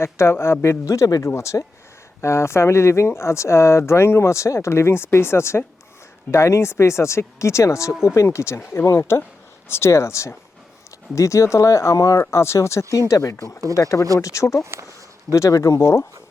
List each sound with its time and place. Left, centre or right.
0.0 s speech: left
1.2 s speech: left
12.9 s speech: left
14.6 s speech: right
15.3 s speech: left